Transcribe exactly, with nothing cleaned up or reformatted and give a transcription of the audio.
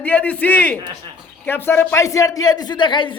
দিয়ে দিছি, ক্যাপচারে পাইছি আর দিয়ে দিছি, দেখাই দিছি।